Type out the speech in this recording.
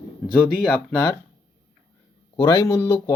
যদি আপনার ক্রয় মূল্য।